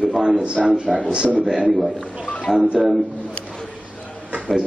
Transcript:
The vinyl soundtrack, or some of it anyway. And where's